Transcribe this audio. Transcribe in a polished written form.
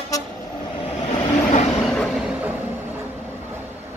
(no speech)